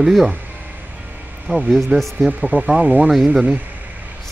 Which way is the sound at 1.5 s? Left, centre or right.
Right.